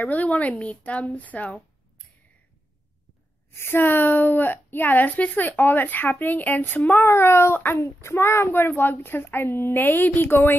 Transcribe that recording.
I really want to meet them, so yeah, that's basically all that's happening. And tomorrow I'm going to vlog because I may be going.